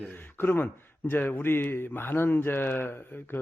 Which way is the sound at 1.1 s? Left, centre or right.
Left.